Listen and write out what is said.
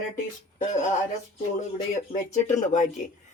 അര സ്പൂൺ ഇവിടെ വെച്ചിട്ടുണ്ട് മാറ്റി.